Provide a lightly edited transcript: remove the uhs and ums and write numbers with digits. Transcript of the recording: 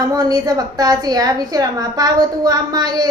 नमो निज भक्ताची या विश्रामा पाव तू आम्हा.